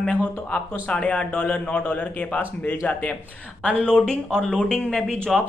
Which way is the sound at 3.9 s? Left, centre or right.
Centre.